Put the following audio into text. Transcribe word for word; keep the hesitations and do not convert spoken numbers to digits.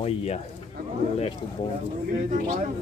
Olha, moleque bom do vídeo.